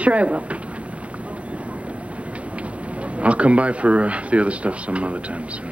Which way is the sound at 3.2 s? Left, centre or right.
Right.